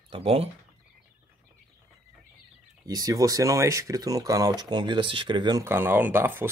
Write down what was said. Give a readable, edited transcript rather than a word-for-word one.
Tá bom? E se você não é inscrito no canal, te convido a se inscrever no canal, dá uma força.